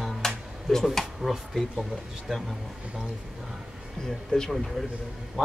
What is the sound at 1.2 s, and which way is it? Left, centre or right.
Speech, centre.